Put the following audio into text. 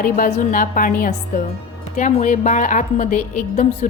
बाजूंना पाणी असतं, त्यामुळे बाळ आतमध्ये एकदम.